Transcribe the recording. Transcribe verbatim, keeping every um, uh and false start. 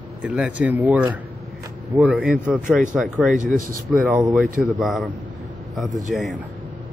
It lets in water. Water infiltrates like crazy. This is split all the way to the bottom of the jamb.